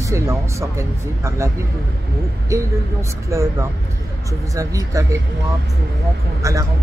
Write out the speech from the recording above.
Excellence organisée par la ville de Meaux et le Lions Club. Je vous invite avec moi à la rencontre.